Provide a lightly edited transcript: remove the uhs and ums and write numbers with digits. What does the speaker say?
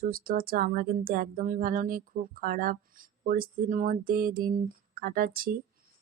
সুস্থ আছো। আমরা কিন্তু একদমই ভালো নেই, খুব খারাপ পরিস্থিতির মধ্যে দিন কাটাচ্ছি।